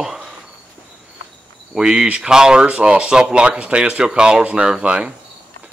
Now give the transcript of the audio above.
We use collars, self-locking stainless steel collars and everything.